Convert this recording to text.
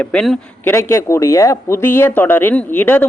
பின் கிடைக்கக்கூடிய புதிய தொடரின் இடது.